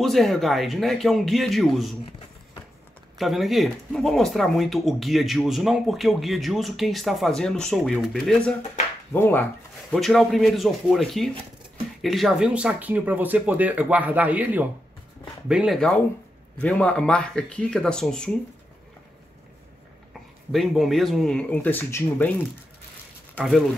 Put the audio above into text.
User Guide, né, que é um guia de uso. Tá vendo aqui? Não vou mostrar muito o guia de uso não, porque o guia de uso quem está fazendo sou eu, beleza? Vamos lá. Vou tirar o primeiro isopor aqui. Ele já vem um saquinho para você poder guardar ele, ó. Bem legal. Vem uma marca aqui que é da Samsung. Bem bom mesmo, um tecidinho bem aveludado.